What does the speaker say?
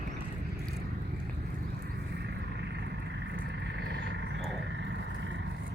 No.